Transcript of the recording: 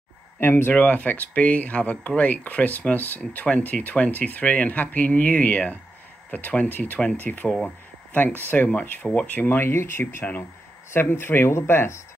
M0FXB, have a great Christmas in 2023 and Happy New Year for 2024. Thanks so much for watching my YouTube channel. 7-3, all the best.